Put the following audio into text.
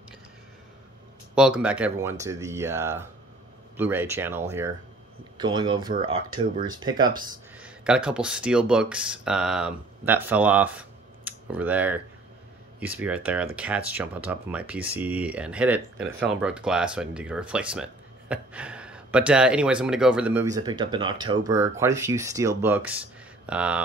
Welcome back, everyone, to the Blu-ray channel here. Going over October's pickups. Got a couple steel books that fell off over there. Used to be right there. The cats jump on top of my PC and hit it, and it fell and broke the glass, so I need to get a replacement. But anyways, I'm going to go over the movies I picked up in October. Quite a few steel books.